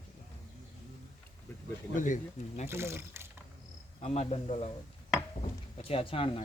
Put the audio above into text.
નાખી દો. આમાં દંડો લાવો, પછી આ છાણ નાખો.